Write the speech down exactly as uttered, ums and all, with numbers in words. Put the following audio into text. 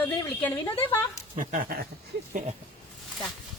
വിനോദിനെ വിളിക്കാണ്. വിനോദേ വാ. ദാ.